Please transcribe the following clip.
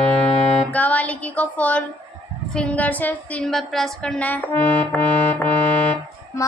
गा वाली की को 4 फिंगर से 3 बार प्रेस करना है।